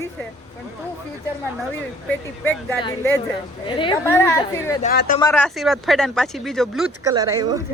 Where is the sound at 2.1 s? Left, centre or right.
Centre.